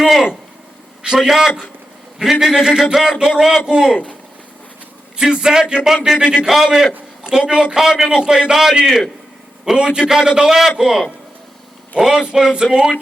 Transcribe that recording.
Що як 2004 року ці зеки, бандити тікали, хто в Білокам'яну, хто і далі. Вони тікати далеко. Господи всемогутній.